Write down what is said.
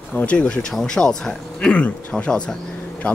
然后这个是长绍菜，长绍菜。长。